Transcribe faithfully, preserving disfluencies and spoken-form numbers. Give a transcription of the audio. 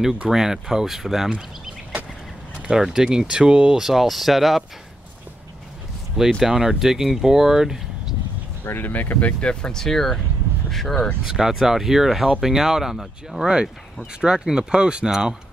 New granite post for them. Got our digging tools all set up. Laid down our digging board. Ready to make a big difference here, for sure. Scott's out here to helping out on the... All right, we're extracting the post now.